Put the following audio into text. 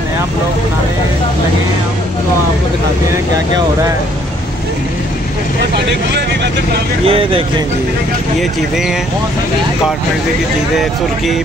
नया ब्लॉग बनाने लगे हैं हम, तो आपको दिखाते हैं क्या क्या हो रहा है। ये देखें जी, ये चीज़ें हैं, कारपेंटरी की चीज़ें, सुर्खी।